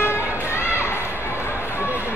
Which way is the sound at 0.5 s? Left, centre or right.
Left.